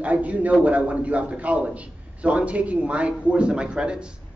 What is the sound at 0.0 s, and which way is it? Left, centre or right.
A man's voice, right.